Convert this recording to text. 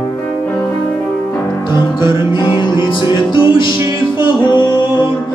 Там Кармил и цветущий фавор.